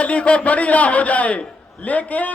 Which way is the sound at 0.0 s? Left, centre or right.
Left.